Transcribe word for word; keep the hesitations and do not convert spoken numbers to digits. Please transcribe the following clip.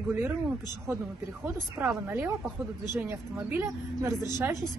Регулируемому пешеходному переходу справа налево по ходу движения автомобиля на разрешающейся.